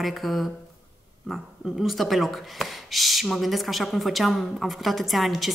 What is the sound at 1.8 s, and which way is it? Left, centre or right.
A woman's voice, centre.